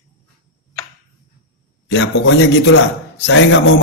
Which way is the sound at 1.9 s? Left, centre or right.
Left.